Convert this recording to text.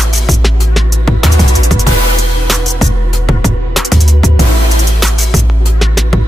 (no speech)